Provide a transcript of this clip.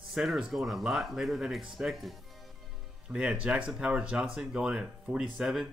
Center is going a lot later than expected. We had Jackson Powers Johnson going at 47.